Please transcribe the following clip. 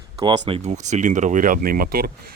Класний двохциліндровий рядний мотор.